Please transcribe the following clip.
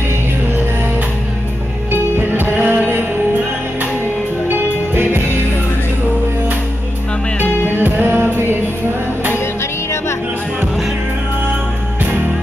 Mamaya. Kanina ba?